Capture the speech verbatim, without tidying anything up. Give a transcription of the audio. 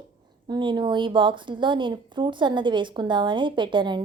నేను ఈ బాక్స్లో నేను ఫ్రూట్స్ అన్నది వేసుకుందామని పెట్టానండి.